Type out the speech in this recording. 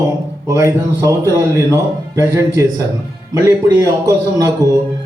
ఒక 5 సంవత్సరాలు నేను ప్రెసిడెంట్ చేశాను. మళ్ళీ ఇప్పుడు ఈ అవకాశం నాకు.